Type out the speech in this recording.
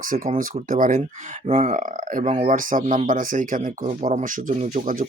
Comments করতে পারেন এবং হোয়াটসঅ্যাপ নাম্বার আছে, এখানে কোনো পরামর্শের জন্য যোগাযোগ।